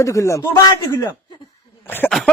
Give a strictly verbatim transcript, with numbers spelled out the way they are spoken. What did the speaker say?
খুললাম। তোর বাড়িতে খুললাম।